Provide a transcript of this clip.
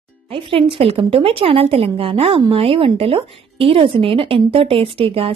Hi friends, welcome to my channel Telangana అమ్మాయి వంటలు. ఈరోజు నేను ఎంతో టేస్టీగా